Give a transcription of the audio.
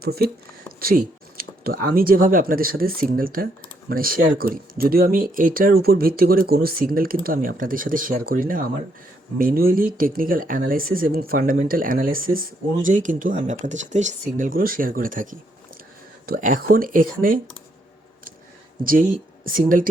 Profit 3। তো আমি যেভাবে আপনাদের সাথে সিগন্যালটা মানে শেয়ার করি, যদিও আমি এটার উপর ভিত্তি করে কোনো সিগন্যাল কিন্তু আমি আপনাদের সাথে শেয়ার করি না, আমার manually technical analysis এবং ফান্ডামেন্টাল অ্যানালাইসিস অনুযায়ী কিন্তু আমি আপনাদের সাথে সিগন্যালগুলো শেয়ার করে থাকি। তো এখন এখানে যেই সিগন্যালটি